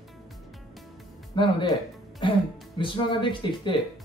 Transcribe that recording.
なので虫歯ができてきて。